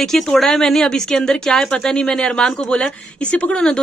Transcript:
देखिए तोड़ा है मैंने, अब इसके अंदर क्या है पता नहीं। मैंने अरमान को बोला इसे पकड़ो ना।